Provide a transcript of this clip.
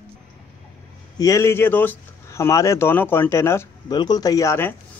ये लीजिए दोस्त, हमारे दोनों कंटेनर बिल्कुल तैयार हैं।